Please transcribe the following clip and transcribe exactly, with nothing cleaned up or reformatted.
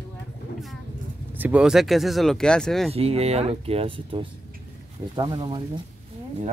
Sí, pues, o sea que es eso lo que hace, ¿ve? Sí, ella lo que hace todo eso. Préstamelo, marica. Mira.